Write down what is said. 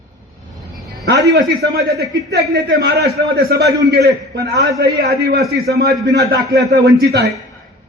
आदिवासी समाजाचे कित्येक नेते महाराष्ट्रामध्ये सभा घेऊन गेले, पण आजही आदिवासी समाज बिना दाखल्याचा वंचित आहे.